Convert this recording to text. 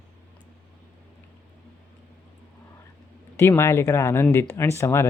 ती मायलेकरं आनंदित आणि समाधानी.